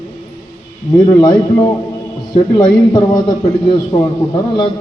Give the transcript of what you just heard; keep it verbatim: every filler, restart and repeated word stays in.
మీరు లైఫ్లో సెటిల్ అయిన తర్వాత పెళ్లి చేసుకోవాలనుకుంటున్నారా? లేకపోతే?